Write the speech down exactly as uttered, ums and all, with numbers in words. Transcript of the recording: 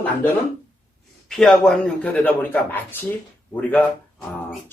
남자는 피하고 하는 형태가 되다 보니까 마치 우리가 어,